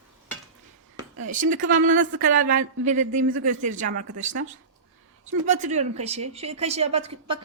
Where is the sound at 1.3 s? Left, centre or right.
Right.